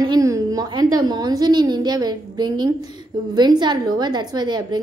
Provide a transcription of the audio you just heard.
And the monsoon in India were bringing winds are lower, that's why they are bringing.